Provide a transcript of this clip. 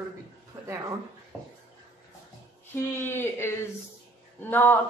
To be put down. He is not